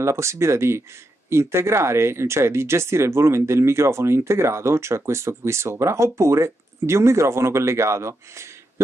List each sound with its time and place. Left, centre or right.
0.0 s speech: right